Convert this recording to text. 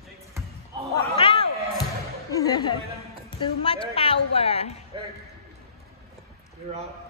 Out! Too much power. Eric, you're out.